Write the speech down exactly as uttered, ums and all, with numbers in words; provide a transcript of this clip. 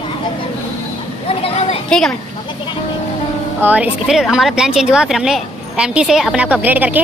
ठीक है मैं। और इसके फिर हमारा प्लान चेंज हुआ, फिर हमने एम टी से अपने आप को अपग्रेड करके।